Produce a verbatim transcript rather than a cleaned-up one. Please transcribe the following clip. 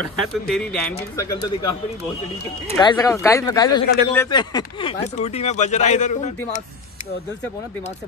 तो तेरी बहन की शक्ल तो दिखा अपनी भोसड़ी के। Guys guys guys शक्ल देखो। से स्कूटी में बज रहा है इधर उधर। तुम दिमाग दिल से बोलना, दिमाग से।